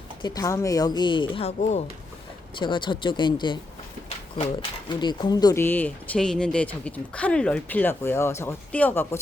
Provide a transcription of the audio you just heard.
그 다음에 여기 하고 제가 저쪽에 이제 그 우리 곰돌이 제 있는데 저기 좀 칸을 넓히려고요. 저거 띄어갖고.